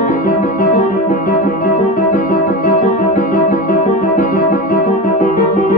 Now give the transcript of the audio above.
(no speech)